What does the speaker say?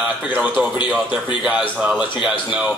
I figured I would throw a video out there for you guys, let you guys know.